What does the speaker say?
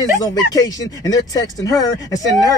Is on vacation and they're texting her and sending her.